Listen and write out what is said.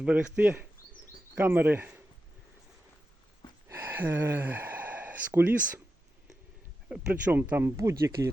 Зберегти камери з куліс. Причому там будь-який.